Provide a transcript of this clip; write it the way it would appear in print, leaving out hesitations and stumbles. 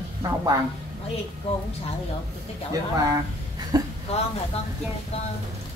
Nó không bằng. Bởi vì cô cũng sợ cái chỗ đó. Nhưng mà con là con.